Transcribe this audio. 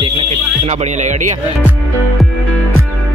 देखना कितना बढ़िया लगेगा, ठीक है।